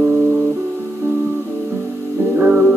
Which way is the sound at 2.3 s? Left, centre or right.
Right.